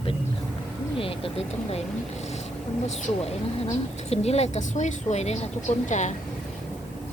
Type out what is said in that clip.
เป็น แหน่ก็เลยจังไดมันบ่สวยนะคะเนาะขึ้นที่แรกก็สวยๆเลยค่ะทุกคนจ้า